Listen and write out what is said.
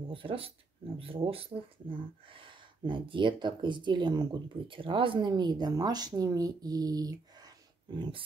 Возраст, на взрослых, на деток. Изделия могут быть разными, и домашними, и в